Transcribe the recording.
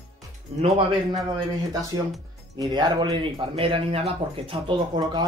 No va a haber nada de vegetación, ni de árboles, ni palmeras, ni nada, porque está todo colocado.